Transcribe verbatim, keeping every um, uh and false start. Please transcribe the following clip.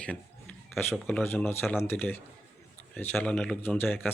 দেখেন, কাশব করার জন্য চালান দিলে এই চালানের লোকজন যায় কাজ।